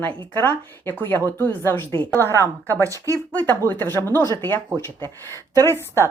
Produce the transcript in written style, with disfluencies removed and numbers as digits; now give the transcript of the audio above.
Ікра, яку я готую завжди. Кілограм кабачків, ви там будете вже множити, як хочете. 300.